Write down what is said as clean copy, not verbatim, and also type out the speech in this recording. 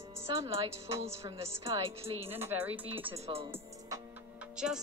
Sunlight falls from the sky, clean and very beautiful. Just